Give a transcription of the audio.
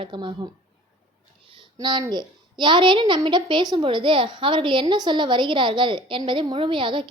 வழக்கமாகும். 4. யாரேனும் நம்மிடம் பேசும்பொழுது அவர்கள் என்ன சொல்ல வருகிறார்கள் என்பதை முழுமையாக.